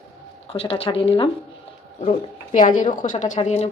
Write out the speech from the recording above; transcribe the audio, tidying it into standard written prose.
খোসাটা ছাড়িয়ে নিলাম। পেঁয়াজেরও খোসাটা ছাড়িয়ে নেব।